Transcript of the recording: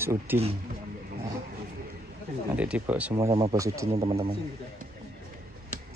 Udin. Nanti dibawa semua sama Bos Udin teman-teman.